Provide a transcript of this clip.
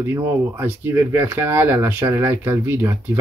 Di nuovo a iscrivervi al canale, a lasciare like al video, attivare.